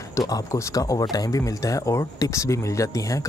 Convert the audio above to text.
तो आपको उसका ओवर टाइम भी मिलता है और टिप्स भी मिल जाती हैं।